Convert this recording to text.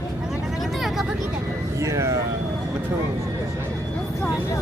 Itu yang kapal kita. Ya, betul.